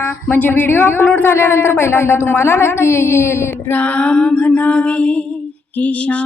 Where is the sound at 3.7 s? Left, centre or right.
Left.